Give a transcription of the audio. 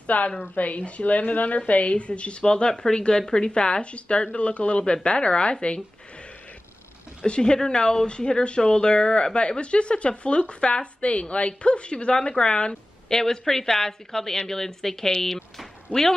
Side of her face. She landed on her face and she swelled up pretty good, pretty fast. She's starting to look a little bit better, I think. She hit her nose, she hit her shoulder, but it was just such a fluke fast thing. Like, poof, she was on the ground. It was pretty fast. We called the ambulance, they came. We only